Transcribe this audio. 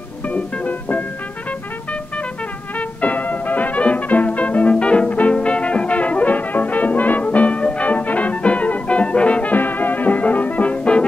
(no speech)